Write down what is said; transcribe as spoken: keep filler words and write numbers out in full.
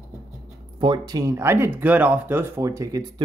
fourteen. I did good off those four tickets.